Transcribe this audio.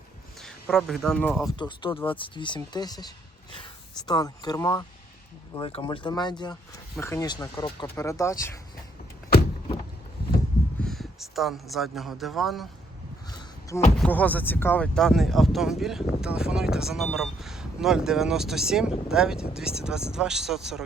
Пробіг даного авто 128 тисяч. Стан керма, велика мультимедіа, механічна коробка передач, стан заднього дивану. Тому, кого зацікавить даний автомобіль, телефонуйте за номером 097 9 222 640.